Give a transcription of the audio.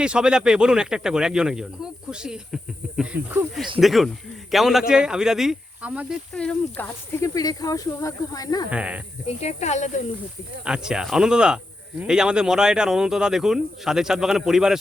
এই সবেদা পেয়ে বলুন একটা একটা করে, একজন একজন। খুব খুশি, খুব খুশি। দেখুন কেমন লাগছে আবিরাদি? আমাদের তো এরকম গাছ থেকে পেড়ে খাওয়ার সৌভাগ্য হয় না, হ্যাঁ, এইটা একটা আলাদা অনুভূতি। আচ্ছা অনন্তদা, এই যে আমাদের মডারেটার অনন্তদা দেখুন সাধের ছাদ বাগানের পরিবারের।